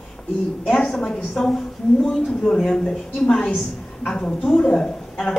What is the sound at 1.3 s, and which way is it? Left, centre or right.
Speech, centre.